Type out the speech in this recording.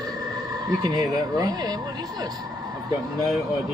You can hear that, right? Yeah, what is it? I've got no idea.